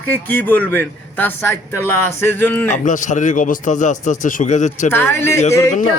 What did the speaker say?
কি বলবেন, তার চারতলা আছে জন্য। আপনার শারীরিক অবস্থা যে আস্তে আস্তে শুকিয়ে যাচ্ছে, এটা তাইলে ইয়ে করবেন না?